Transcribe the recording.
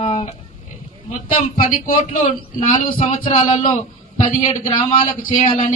మొత్తం 10 కోట్లు 4 సంవత్సరాలలో 17 గ్రామాలకు చేయాలని.